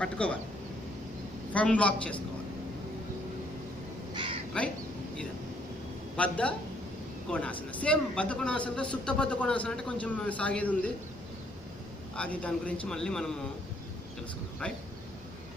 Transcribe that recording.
పట్టుకోవాలి, firm black చేసుకోవాలి, right? ఇది బద్ధ కోణాసన. సేమ్ బద్ధ కోణాసనంలో సుప్త బద్ధ కోణాసన అంటే కొంచెం సాగేది ఉంది, అది దాని గురించి మళ్ళీ మనము తెలుసుకుందాం, రైట్?